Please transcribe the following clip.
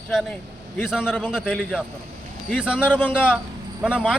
విషయాన్ని ఈ సందర్భంగా తెలియజేస్తున్నాం. ఈ సందర్భంగా మన